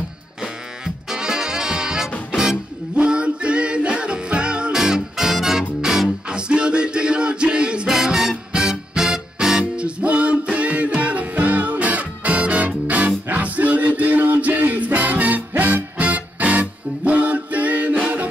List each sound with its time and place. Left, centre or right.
0.4 s music: centre; by 18.0 s right